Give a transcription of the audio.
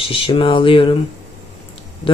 Şişimi alıyorum.